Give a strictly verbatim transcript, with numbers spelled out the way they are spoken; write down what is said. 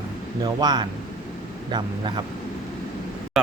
เนื้อว่าน ดำนะครับ